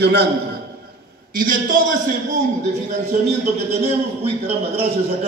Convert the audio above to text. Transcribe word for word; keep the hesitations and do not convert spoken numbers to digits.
Y de todo ese boom de financiamiento que tenemos, uy caramba, gracias acá.